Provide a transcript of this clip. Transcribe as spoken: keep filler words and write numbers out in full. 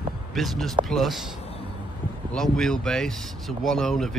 Business Plus, long wheelbase. It's a one owner vehicle.